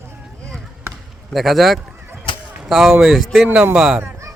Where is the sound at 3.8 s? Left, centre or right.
Centre.